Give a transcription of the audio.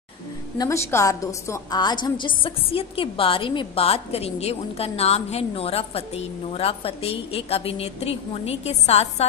नमस्कार दोस्तों, आज हम जिस शख्सियत के बारे में बात करेंगे उनका नाम है नोरा फतेही। नोरा फतेही एक अभिनेत्री होने के साथ साथ।